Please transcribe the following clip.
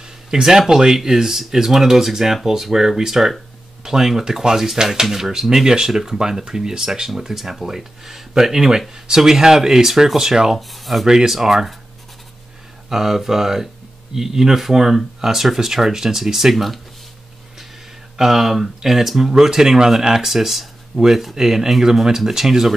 Example 8 is one of those examples where we start playing with the quasistatic universe, and maybe I should have combined the previous section with example 8. But anyway, so we have a spherical shell of radius r of uniform surface charge density sigma, and it's rotating around an axis with an angular momentum that changes over